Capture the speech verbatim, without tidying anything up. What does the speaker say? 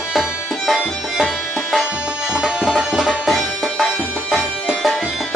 (no speech)